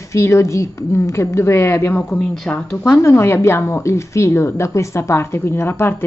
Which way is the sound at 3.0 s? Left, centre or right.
Left.